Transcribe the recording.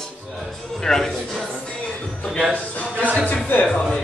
Here, Robbie. You guys. Qu'est-ce que tu fais?